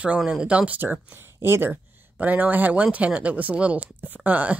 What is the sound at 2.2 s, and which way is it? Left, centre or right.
A woman's voice, right.